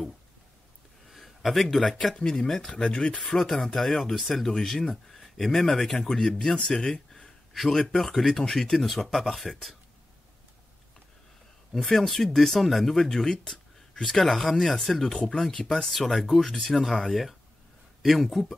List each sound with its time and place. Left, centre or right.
1.0 s speech: centre
2.2 s speech: centre
3.3 s speech: centre
6.8 s a sound: centre
7.9 s speech: centre
11.7 s speech: centre
13.3 s a sound: centre
14.1 s speech: centre